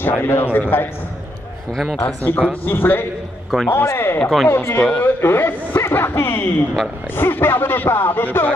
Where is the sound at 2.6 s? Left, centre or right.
Left.